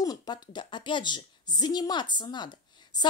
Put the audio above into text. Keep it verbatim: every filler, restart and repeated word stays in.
Да, опять же, заниматься надо.